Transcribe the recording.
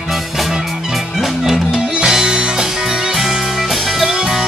When you believe in things.